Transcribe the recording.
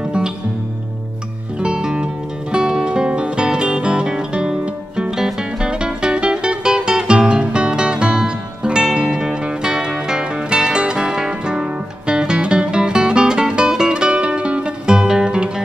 (no speech)